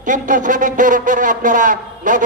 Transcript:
কিন্তু শ্রমিকদের উপরে আপনারা নজর।